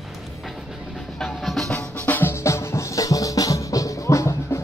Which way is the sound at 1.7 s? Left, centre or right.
Left.